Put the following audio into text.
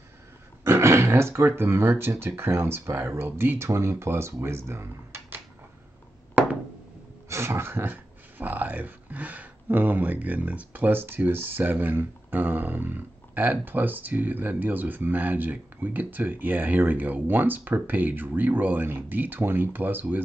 Escort the merchant to Crownspire. Roll d20 plus wisdom. 5. Oh my goodness. Plus 2 is 7. Add plus 2, that deals with magic. We get to, yeah, here we go. Once per page, re-roll any d20 plus wisdom.